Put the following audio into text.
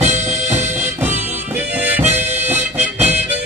(no speech)